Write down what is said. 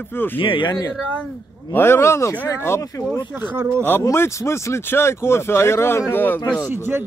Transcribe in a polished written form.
Лепешек. Не, я не. Айран. Айраном? Чай, кофе, вот. Кофе хороший. Обмыть в смысле чай, кофе, айран, да. Посидеть.